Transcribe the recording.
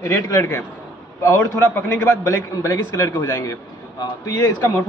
Red colour के, और थोड़ा पकने के बाद ब्लैकिश कलर के हो जाएंगे। तो ये इसका।